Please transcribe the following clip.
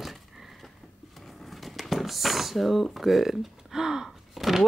So good.